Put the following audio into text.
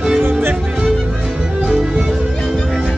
Pirotecnia.